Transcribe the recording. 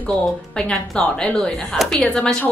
Go ไปงานต่อได้เลยนะคะปีอยากจะมาโช